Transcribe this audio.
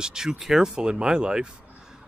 Too careful in my life.